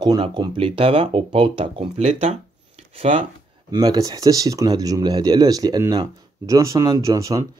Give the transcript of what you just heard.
Vacuna completada أو pauta completa، فما كتحتاجش تكون هذه الجملة هذه. علاش؟ لأن Johnson and Johnson.